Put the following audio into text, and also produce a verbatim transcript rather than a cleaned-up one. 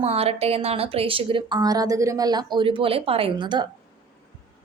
മാറട്ടെ എന്നാണ് പ്രേക്ഷകരും ആരാധകരുമെല്ലാം ഒരുപോലെ പറയുന്നത്.